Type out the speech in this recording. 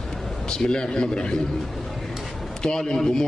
بسم الله الرحمن الرحيم. تعلن جموع.